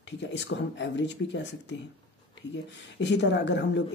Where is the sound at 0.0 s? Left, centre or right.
Left.